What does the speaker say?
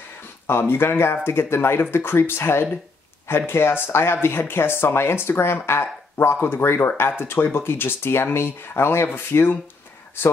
You're going to have to get the Night of the Creeps head cast. I have the head casts on my Instagram, at Rocco the Great or at the Toy Bookie. Just DM me. I only have a few. So